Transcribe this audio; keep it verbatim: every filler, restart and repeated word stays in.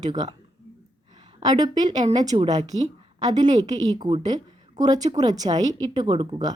അടുപ്പിൽ എണ്ണ ചൂടാക്കി അതിലേക്ക് ഈ കൂട്ട് കുറച്ച് കുറച്ചായി ഇട്ട് കൊടുക്കുക.